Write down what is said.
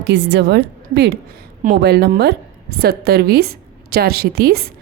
जवळ, Beed. Mobile number 7020430.